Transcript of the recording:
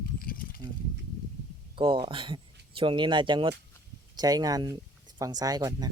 ก็ ช่วงนี้น่าจะงด ใช้งานฝั่งซ้ายก่อนนะ